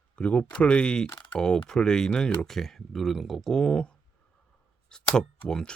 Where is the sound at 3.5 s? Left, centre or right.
Centre.